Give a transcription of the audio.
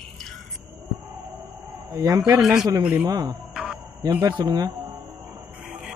என் பேர் என்னன்னு சொல்ல முடியுமா? என் பேர் சொல்லுங்கள்.